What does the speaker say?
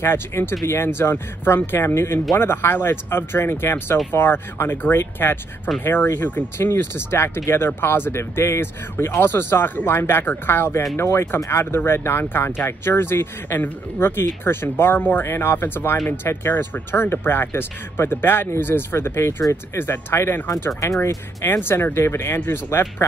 Catch into the end zone from Cam Newton. One of the highlights of training camp so far on a great catch from Harry, who continues to stack together positive days. We also saw linebacker Kyle Van Noy come out of the red non-contact jersey, and rookie Christian Barmore and offensive lineman Ted Karras return to practice. But the bad news is for the Patriots is that tight end Hunter Henry and center David Andrews left